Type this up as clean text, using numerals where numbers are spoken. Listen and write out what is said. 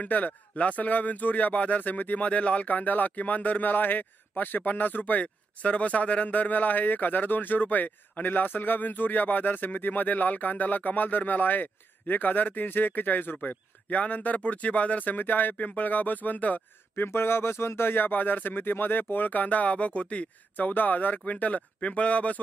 Quintal. Lasalgaon Vinchur या बाजार समितीमध्ये लाल कांद्याला किमान दर मिळाला आहे 550 रुपये, सर्वसाधारण दर मिळाला आहे 1200 रुपये आणि लासलगाव विंचूर या बाजार समितीमध्ये लाल कांद्याला कमाल दर मिळाला आहे 1341 रुपये. यानंतर पुढची बाजार समिती आहे पिंपळगाव बसवंत. पिंपळगाव बसवंत या बाजार समितीमध्ये पोळ कांदा आवक होती 14,000 क्विंटल. पिंपळगाव बसवंत.